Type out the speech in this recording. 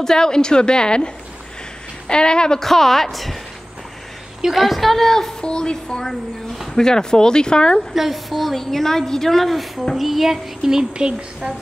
Out into a bed. And I have a cot. You guys got a foley farm now. We got a foldy farm? No, foley. You don't have a foley yet. You need pigs. That's